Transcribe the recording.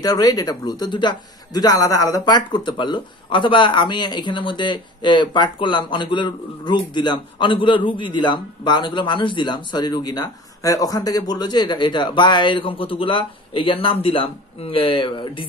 এটা রেড, এটা ব্লু, তো দুটা দুটা আলাদা আলাদা পার্ট করতে পারলো। অথবা আমি এখানের মধ্যে পার্ট করলাম, অনেকগুলো রোগ দিলাম, অনেকগুলো রুগী দিলাম বা অনেকগুলো মানুষ দিলাম, সরি রুগী না, ওখান থেকে বললো যে এটা এটা, বা এরকম কতগুলা ইয়ার নাম দিলাম।